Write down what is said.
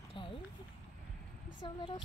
Okay. So little.